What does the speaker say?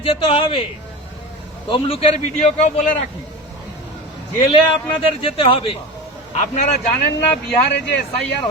যেতে হবে। তমলুকের বিডিওকেও বলে রাখি, জেলে আপনাদের যেতে হবে। আপনারা জানেন না বিহারে যে এসআইআর।